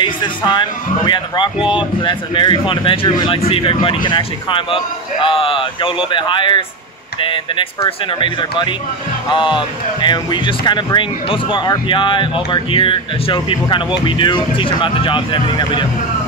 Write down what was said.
This time, but we have the Rockwall, so that's a very fun adventure. We'd like to see if everybody can actually climb up, go a little bit higher than the next person or maybe their buddy. And we just kind of bring most of our RPI, all of our gear to show people kind of what we do, teach them about the jobs and everything that we do.